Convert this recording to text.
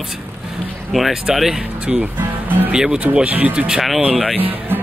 When I started to be able to watch a YouTube channel and like